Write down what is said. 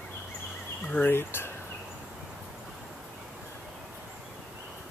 Great.